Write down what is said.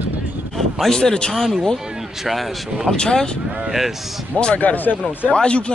Why you steady trying me, Wolf? Oh, you trash, Wolf. I'm trash? Yes. More I got a 7 on 7. Why is you playing?